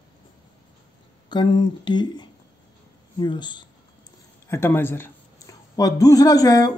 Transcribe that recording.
Continuous एटमाइजर। और दूसरा जो है